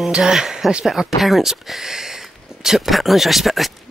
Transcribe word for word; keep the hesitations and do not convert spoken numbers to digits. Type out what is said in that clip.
And uh, I expect our parents took packed lunch. I expect the